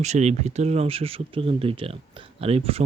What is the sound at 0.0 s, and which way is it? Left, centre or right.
Speech, right.